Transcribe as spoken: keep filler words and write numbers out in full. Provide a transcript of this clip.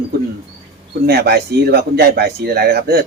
คุณคุณแม่บายสีหรือว่าคุณยายบายสีหลายๆนะครับเด้อ